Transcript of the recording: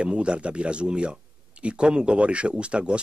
Mudar da bi razumio? I komu govoriše usta.